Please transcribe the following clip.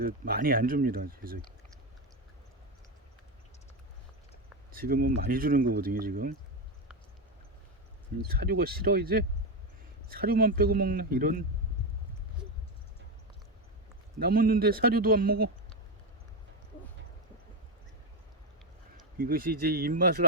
많이 안 줍니다. 계속. 지금은 많이 주는 거거든요. 지금 사료가 싫어. 이제 사료만 빼고 먹네. 이런 남았는데 사료도 안 먹어. 이것이 이제 입맛을.